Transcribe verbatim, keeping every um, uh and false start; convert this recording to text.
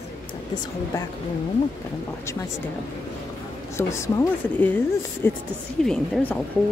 Got this whole back room. Gotta watch my step. So as small as it is, it's deceiving. There's a whole